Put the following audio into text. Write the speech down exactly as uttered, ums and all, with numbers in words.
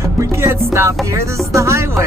We can't stop here. This is the highway.